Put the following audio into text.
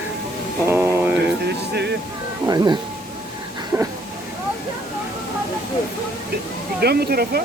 Ay. Gösterici seviyor. Aynen. Dön bu tarafa.